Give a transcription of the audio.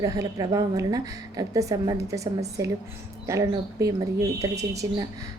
గ్రహాల ప్రభావం వలన రక్త సంబంధిత సమస్యలు, తలనొప్పి మరియు ఇతర చిన్న చిన్న.